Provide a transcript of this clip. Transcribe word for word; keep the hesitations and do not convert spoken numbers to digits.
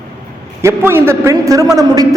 எப்போ இந்த பெண் திருமணம் முடித்து